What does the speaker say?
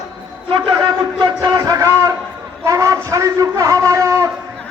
চট্টগ্রাম উত্তর জেলা শাখার প্রভাবশালী যুগ্ম আহ্বায়ক।